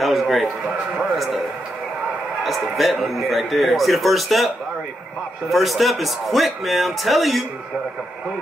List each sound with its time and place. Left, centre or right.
0.0 s a man's voice: centre
2.4 s a man's voice: centre
5.5 s a man's voice: centre